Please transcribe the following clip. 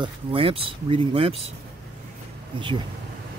Lamps, reading lamps. As you